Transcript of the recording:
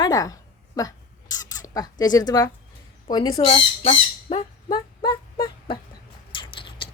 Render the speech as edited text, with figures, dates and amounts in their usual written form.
വാടാ, വാ വാ, ചേച്ചിയെടുത്ത് വാ, പൊന്നിസ് വാ, വാ വാ വാ വാ വാ വാ.